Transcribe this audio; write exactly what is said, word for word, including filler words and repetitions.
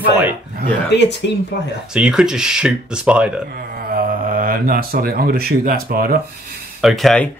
Fight. Yeah. Be a team player. So you could just shoot the spider. Uh, no, sorry. I'm going to shoot that spider. Okay.